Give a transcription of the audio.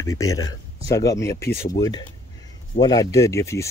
Be better. So I got me a piece of wood. What I did, if you